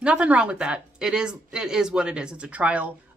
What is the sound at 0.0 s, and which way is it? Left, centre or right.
Speech, centre.